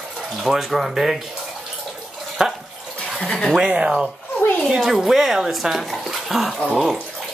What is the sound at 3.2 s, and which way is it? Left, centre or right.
Speech, centre.